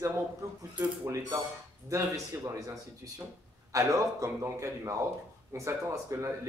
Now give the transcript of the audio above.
Peu coûteux pour l'État d'investir dans les institutions, alors, comme dans le cas du Maroc, on s'attend à ce que